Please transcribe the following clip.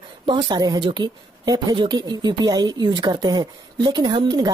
बहुत सारे हैं जो कि ऐप है जो कि UPI use करते हैं। लेकिन हम।